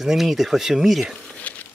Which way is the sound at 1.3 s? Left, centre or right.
Left.